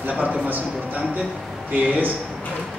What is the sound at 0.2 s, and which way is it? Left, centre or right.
Speech, right.